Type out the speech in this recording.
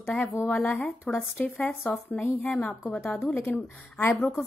होता है वो वाला है, थोड़ा स्टिफ है, सॉफ्ट नहीं है, मैं आपको बता दूं, लेकिन आईब्रो को।